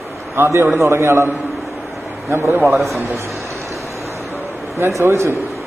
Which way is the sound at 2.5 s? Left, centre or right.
Right.